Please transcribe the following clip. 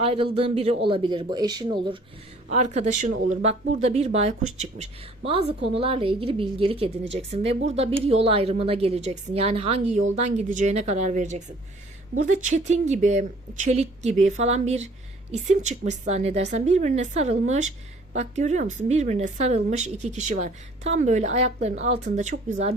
Ayrıldığın biri olabilir. Bu eşin olur, arkadaşın olur. Bak burada bir baykuş çıkmış. Bazı konularla ilgili bilgelik edineceksin ve burada bir yol ayrımına geleceksin. Yani hangi yoldan gideceğine karar vereceksin. Burada Çetin gibi, Çelik gibi falan bir isim çıkmış zannedersen. Birbirine sarılmış. Bak görüyor musun? Birbirine sarılmış iki kişi var. Tam böyle ayaklarının altında çok güzel.